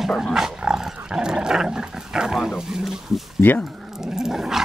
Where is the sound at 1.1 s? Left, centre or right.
Centre.